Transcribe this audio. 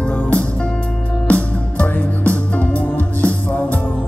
Road. Break with the ones you follow.